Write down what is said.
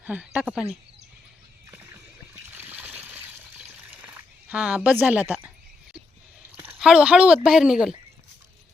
हां, टाका पाणी. हां, बस झालं आता. हळू हळू होत बाहेर निघल.